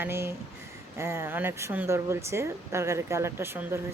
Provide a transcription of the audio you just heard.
মানে অনেক সুন্দর বলছে, তরকারি কালারটা সুন্দর হয়েছে।